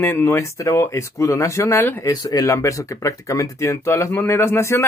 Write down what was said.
Nuestro escudo nacional es el anverso que prácticamente tienen todas las monedas nacionales.